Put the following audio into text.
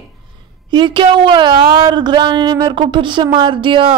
ये क्या हुआ यार, ग्रैनी ने मेरे को फिर से मार दिया।